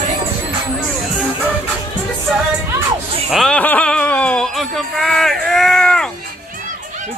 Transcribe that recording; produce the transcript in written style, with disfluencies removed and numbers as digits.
Oh, Uncle Pat, yeah!